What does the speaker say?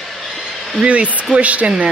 Really squished in there.